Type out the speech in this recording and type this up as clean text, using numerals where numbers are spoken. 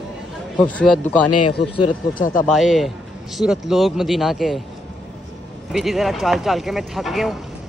खूबसूरत दुकानें, खूबसूरत खूबसूरत अबाए, खूबसूरत लोग मदीना के। अभी जी ज़रा चाल चाल के मैं थक गया हूँ।